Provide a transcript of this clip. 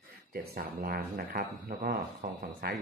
73 ล้านนะครับ แล้วก็คลองฝั่งซ้าย